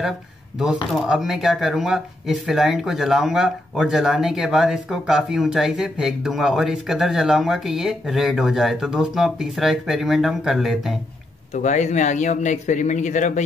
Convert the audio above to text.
दोस्तों अब मैं क्या करूँगा, इस फिलामेंट को जलाऊंगा और जलाने के बाद इसको काफ़ी ऊंचाई से फेंक दूंगा और इस कदर जलाऊंगा कि ये रेड हो जाए। तो दोस्तों अब तीसरा एक्सपेरिमेंट हम कर लेते हैं। तो गाइस मैं आ गया हूँ अपने एक्सपेरिमेंट की तरफ।